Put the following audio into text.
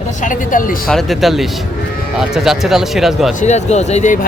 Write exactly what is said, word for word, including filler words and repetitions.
সাড়ে তেতাল্লিশ। সাড়ে তেতাল্লিশ। আচ্ছা, যাচ্ছে তাহলে সিরাজগঞ্জ। সিরাজগঞ্জ, এই যে।